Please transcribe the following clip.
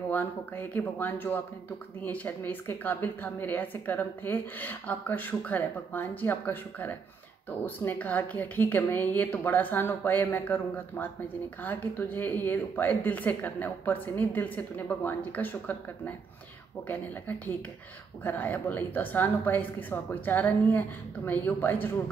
भगवान को कहे कि भगवान जो आपने दुख दिए शायद मैं इसके काबिल था, मेरे ऐसे कर्म थे, आपका शुक्र है भगवान जी, आपका शुक्र है। तो उसने कहा कि ठीक है, मैं ये तो बड़ा आसान उपाय है, मैं करूँगा। तो महात्मा जी ने कहा कि तुझे ये उपाय दिल से करना है, ऊपर से नहीं, दिल से तूने भगवान जी का शुक्र करना है। वो कहने लगा ठीक है। वो घर आया, बोला ये तो आसान उपाय है, इसके सिवा कोई चारा नहीं है, तो मैं ये उपाय ज़रूर।